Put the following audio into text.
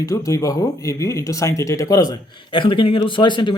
Into দুই বাহু AB into sine theta, এটা করা যায়। এখন দেখেন এখানে 6 সেন্টিমিটার।